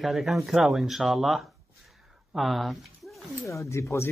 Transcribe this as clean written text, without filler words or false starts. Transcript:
کارەکان کراوە ئینشاءاللە. Deposit.